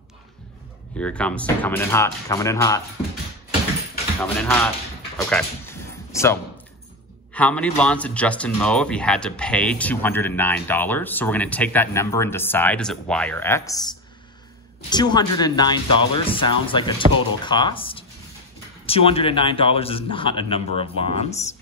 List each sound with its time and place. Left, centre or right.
0.9 s speech: centre
4.2 s speech: centre
5.1 s a sound: centre
7.3 s speech: centre